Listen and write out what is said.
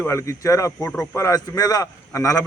వాళ్ళకి ఇచ్చారు. ఆ ₹1 కోటి ఆస్తి మీద 40.